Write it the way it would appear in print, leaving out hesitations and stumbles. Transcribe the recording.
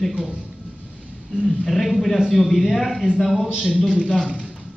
Errekuperazio bidea ez dago sendotuta.